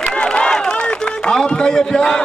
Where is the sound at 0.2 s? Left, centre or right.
Centre.